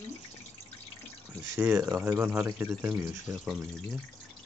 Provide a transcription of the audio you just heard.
Şey, hayvan hareket edemiyor, şey yapamıyor diye.